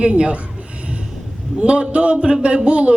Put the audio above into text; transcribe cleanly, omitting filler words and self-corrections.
Но добре би було.